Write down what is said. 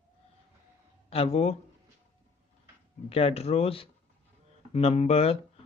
Avogadro's number.